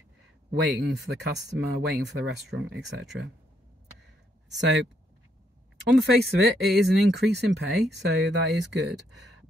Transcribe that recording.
waiting for the customer, waiting for the restaurant, etc. So on the face of it, it is an increase in pay, so that is good.